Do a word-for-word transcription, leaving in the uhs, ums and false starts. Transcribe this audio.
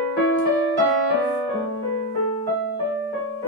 (no speech)